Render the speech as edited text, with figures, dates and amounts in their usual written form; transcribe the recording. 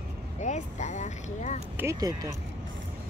ეს ტალახია? კი, დედა.